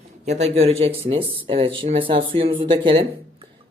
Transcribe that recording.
Ya da göreceksiniz. Evet, şimdi mesela suyumuzu dökelim.